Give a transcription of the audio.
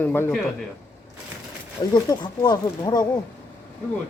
말렸다. 해야 돼요. 아, 이걸 또 갖고 와서 하라고? 이거.